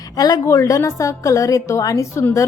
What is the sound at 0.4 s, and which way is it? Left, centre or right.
A woman's voice, left.